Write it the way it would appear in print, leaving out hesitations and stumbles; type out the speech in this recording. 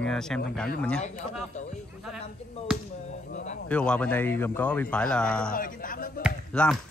Xem thông cảm giúp mình nhé. Phía qua bên đây gồm có bên phải là Lam.